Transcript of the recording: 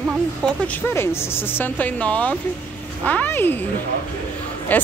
Uma pouca diferença, 69. Ai! É.